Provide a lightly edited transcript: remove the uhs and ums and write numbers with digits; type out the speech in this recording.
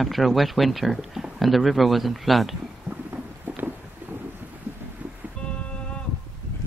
After a wet winter and the river was in flood.